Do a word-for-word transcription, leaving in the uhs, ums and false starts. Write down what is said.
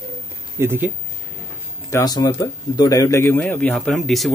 ये देखिए ट्रांसफार्मर पर दो डायोड लगे हुए हैं। अब यहाँ पर हम डीसी।